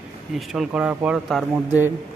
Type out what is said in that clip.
Install করার পর তার মধ্যে।